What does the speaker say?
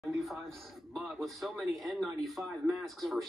But with so many N95 masks for